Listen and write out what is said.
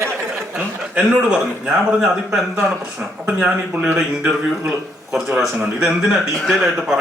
എന്നോട് പറഞ്ഞു. ഞാൻ പറഞ്ഞു അതിപ്പോ എന്താണ് പ്രശ്നം? അപ്പൊ ഞാൻ ഈ പുള്ളിയുടെ ഇന്റർവ്യൂകൾ കുറച്ച് പ്രാവശ്യം കണ്ടു. ഇത് എന്തിനാ ഡീറ്റെയിൽ ആയിട്ട്?